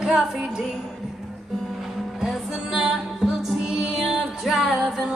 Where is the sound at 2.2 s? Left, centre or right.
Centre.